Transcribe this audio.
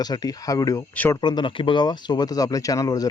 त्यासाठी हा व्हिडिओ शेवटपर्यंत नक्की बघावा. सोबतच आपल्या चॅनलवर जर